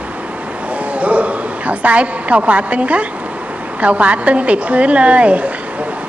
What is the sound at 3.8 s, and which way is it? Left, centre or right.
A woman's voice, right.